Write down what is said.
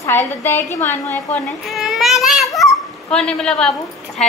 साहिल दद्दा है कि मानू है, कौन है? कौन है मेरा बाबू?